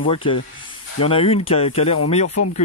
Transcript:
On voit qu'il y en a une qui a l'air en meilleure forme que